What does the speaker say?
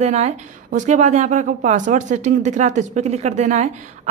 देना है। उसके बाद यहाँ पर आपको पासवर्ड सेटिंग दिख रहा है तो इस पर क्लिक कर देना है।